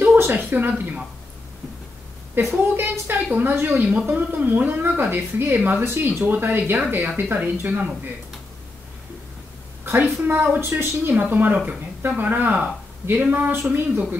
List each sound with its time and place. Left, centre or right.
0.0 s a sound: right
0.5 s a woman's voice: right
2.5 s a woman's voice: right
10.0 s a woman's voice: right